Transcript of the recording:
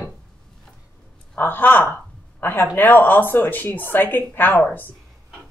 Aha! I have now also achieved psychic powers.